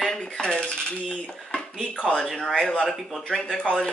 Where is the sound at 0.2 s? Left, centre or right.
Left.